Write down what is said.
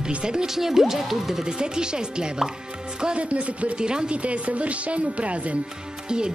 При седмичния бюджет от 96 лева, складът на съквартирантите е съвършено празен и е.